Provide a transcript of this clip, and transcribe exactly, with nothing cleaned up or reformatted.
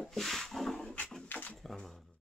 Tamam.